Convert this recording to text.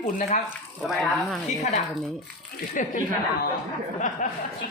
ปุ่นนะครับ ทำไมครับ มากเลย ขี้ขดะ ค่ะวันนี้ ขี้ขดะ